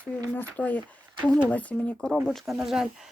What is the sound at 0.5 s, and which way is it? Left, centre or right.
Speech, left.